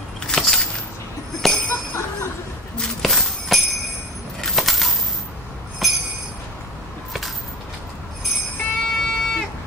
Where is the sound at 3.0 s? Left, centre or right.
Centre.